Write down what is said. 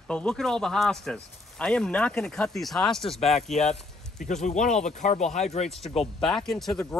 But look at all the hostas. I am not going to cut these hostas back yet because we want all the carbohydrates to go back into the ground.